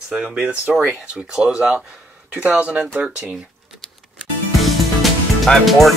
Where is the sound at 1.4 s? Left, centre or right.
Centre.